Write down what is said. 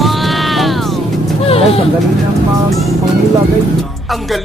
Wow! Guys, ang galing ng mga panghula, guys. Ang galing.